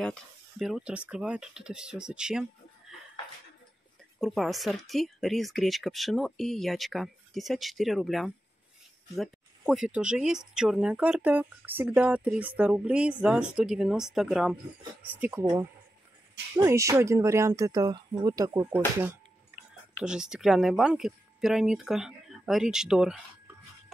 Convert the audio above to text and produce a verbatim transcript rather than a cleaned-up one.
Берут, раскрывают вот это все. Зачем? Крупа ассорти, рис, гречка, пшено и ячка. пятьдесят четыре рубля. За кофе тоже есть. Черная карта, как всегда, триста рублей за сто девяносто грамм. Стекло. Ну и еще один вариант, это вот такой кофе. Тоже стеклянные банки, пирамидка. Рич Дор.